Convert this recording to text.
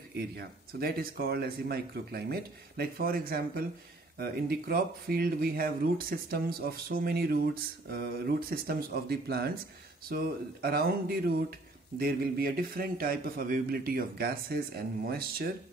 area. So that is called as a microclimate. Like for example, in the crop field we have root systems of so many roots, root systems of the plants. So around the root there will be a different type of availability of gases and moisture.